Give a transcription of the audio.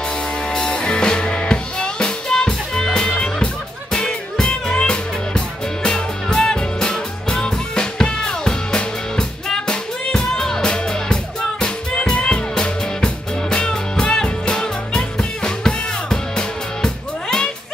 No stop sign, speed limit. Nobody's gonna slow me down. Like a wheel, gonna spin it. Nobody's gonna mess me around. Well, ain't